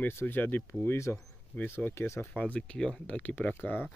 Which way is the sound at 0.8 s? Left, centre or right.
Left.